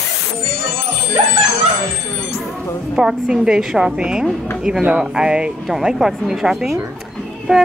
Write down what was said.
Boxing Day shopping, even though I don't like Boxing Day shopping, but